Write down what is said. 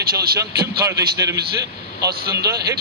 Çalışan tüm kardeşlerimizi aslında hep.